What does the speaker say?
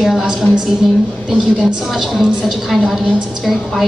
Our last one this evening. Thank you again so much for being such a kind audience. It's very quiet.